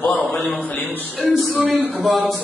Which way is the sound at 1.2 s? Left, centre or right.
Right.